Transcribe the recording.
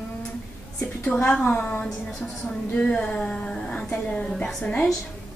C'est plutôt rare en 1962 un tel personnage.